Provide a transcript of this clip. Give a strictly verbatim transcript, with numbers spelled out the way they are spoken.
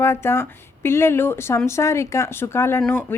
తర్వాత పిల్లలు సంసారిక సుఖాలను.